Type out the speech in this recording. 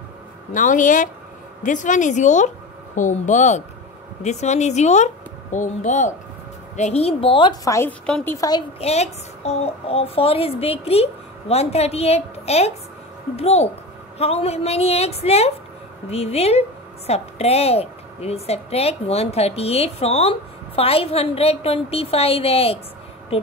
Now here, this one is your homework. This one is your homework. Rahim bought 525 eggs for his bakery. 138 eggs broke. How many eggs left? We will subtract. We will subtract 138 from 525 eggs.